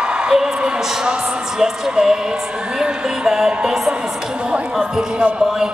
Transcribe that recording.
It has been a shock since yesterday. It's weirdly that Daesung is keep on picking up by.